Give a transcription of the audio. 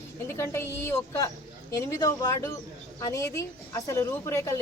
ఎందుకంటే ఈ ఒక్క 8వ వార్డు అనేది అసలు రూపురేఖలు.